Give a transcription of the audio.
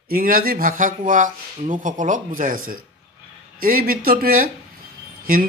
ইংৰাজী ভাষা কোৱা লোকসকলক বুজাই আছে। এই বৃত্তটোৱে হিন্দী।